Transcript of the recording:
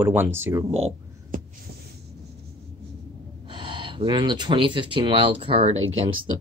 Would have won the Super Bowl. We were in the 2015 wild card against the